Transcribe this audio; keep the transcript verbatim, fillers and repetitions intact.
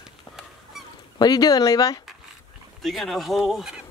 What are you doing, Levi? Digging a hole.